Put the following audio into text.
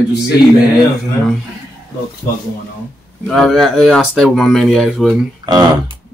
Angel City, man. What the fuck going on? I stay with my maniacs with me.